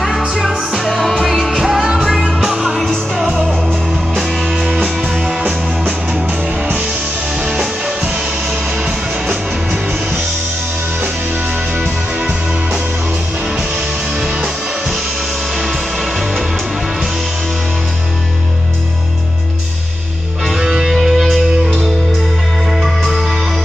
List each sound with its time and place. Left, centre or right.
0.4 s music: centre
4.2 s music: centre
12.2 s music: centre
14.2 s music: centre
20.4 s music: centre
22.8 s music: centre